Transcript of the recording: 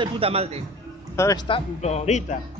De puta madre. Está bonita.